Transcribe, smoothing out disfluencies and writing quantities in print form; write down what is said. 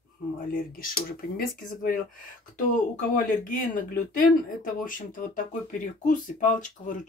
Allergisch, уже по-немецки заговорила. У кого аллергия на глютен, это, в общем-то, вот такой перекус и палочка-выручалочка.